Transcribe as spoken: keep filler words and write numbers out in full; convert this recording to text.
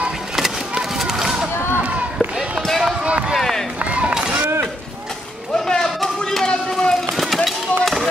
A je to nerozhodně. Pojďme a povzbudíme naše bojovníky, není to lehké.